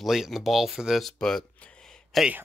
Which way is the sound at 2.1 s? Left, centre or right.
Centre.